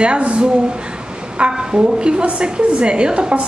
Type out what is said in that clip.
Azul, a cor que você quiser. Eu tô passando.